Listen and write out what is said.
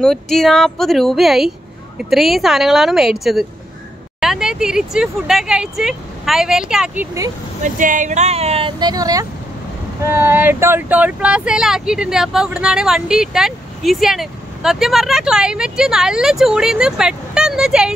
340 രൂപയായി. ഇത്രയും സാധനങ്ങളാണ് മേടിച്ചത്. ഞാൻ തിരിച്ച് ഫുഡൊക്കെ കഴിച്ച് ഹൈവേയിലേക്ക് ആക്കിയിട്ടുണ്ട്. മറ്റേ ഇവിടെ എന്താ പറയാ, ടോൾ പ്ലാസയിലാക്കിയിട്ടുണ്ട്. അപ്പൊ ഇവിടുന്നാണ് വണ്ടി കിട്ടാൻ ഈസിയാണ്. സത്യം പറഞ്ഞാൽ ക്ലൈമറ്റ് നല്ല ചൂടിന്ന് പെട്ടെന്ന് ചേഞ്ച്.